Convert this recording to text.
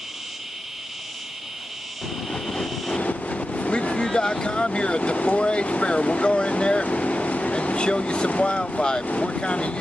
Weedview.com here at the 4-H Fair. We'll go in there and show you some wildlife. We're kind of